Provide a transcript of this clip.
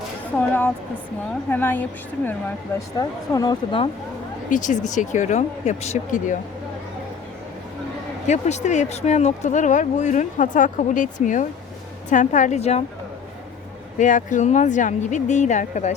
Sonra alt kısmı hemen yapıştırmıyorum arkadaşlar. Sonra ortadan bir çizgi çekiyorum. Yapışıp gidiyor. Yapıştı ve yapışmayan noktaları var. Bu ürün hata kabul etmiyor. Temperli cam veya kırılmaz cam gibi değil arkadaşlar.